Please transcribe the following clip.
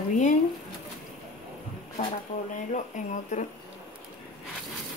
Bien, para ponerlo en otro.